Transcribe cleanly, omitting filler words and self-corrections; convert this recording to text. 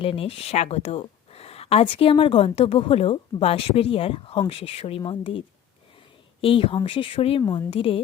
চ্যানেলে স্বাগত। আজকে আমার গন্তব্য হলো বাঁশবেড়িয়ার হংসেশ্বরী মন্দির। এই হংসেশ্বরীর মন্দিরে